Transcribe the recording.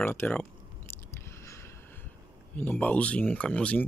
Lateral. E no baúzinho, um caminhãozinho.